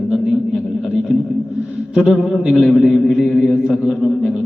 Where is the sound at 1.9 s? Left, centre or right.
Centre.